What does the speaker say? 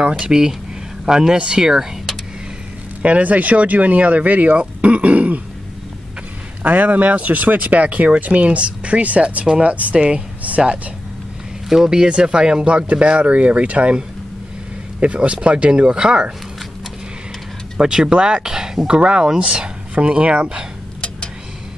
To be on this here. And as I showed you in the other video, I have a master switch back here, which means presets will not stay set. It will be as if I unplugged the battery every time if it was plugged into a car. But your black grounds from the amp.